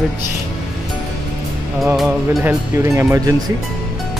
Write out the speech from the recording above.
Which will help during emergency.